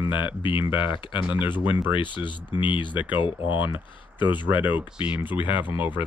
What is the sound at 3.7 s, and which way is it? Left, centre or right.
Speech, right.